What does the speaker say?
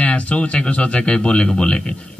सोचेको सोचेकै, बोलेको बोलेकै।